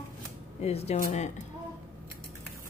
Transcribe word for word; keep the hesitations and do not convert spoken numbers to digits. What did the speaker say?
is doing it.